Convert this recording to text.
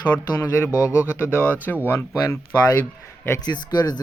শর্ত অনুযায়ী বর্গক্ষেত্র দেওয়া আছে 1.5 x square.